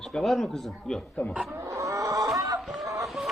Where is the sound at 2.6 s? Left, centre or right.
Centre.